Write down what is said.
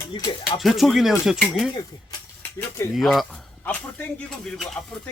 이렇게 앞으로 제초기네요, 제초기. 이렇게 이야. 앞으로 당기고 밀고 앞으로.